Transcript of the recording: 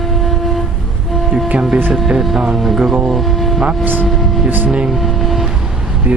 You can visit it on Google Maps using the